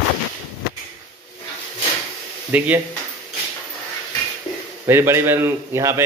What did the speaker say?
देखिए मेरी बड़ी बहन यहाँ पे।